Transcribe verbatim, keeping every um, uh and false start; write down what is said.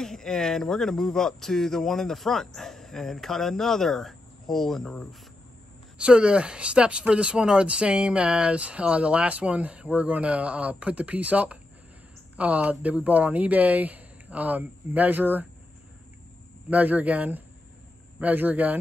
And we're gonna move up to the one in the front and cut another hole in the roof. So the steps for this one are the same as uh, the last one. We're gonna uh, put the piece up uh, that we bought on eBay, um, measure, measure again, measure again.